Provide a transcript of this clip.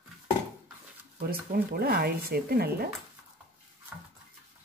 ஒரு ஸ்பூன் போல் ஆயில் சேர்த்து நல்லா.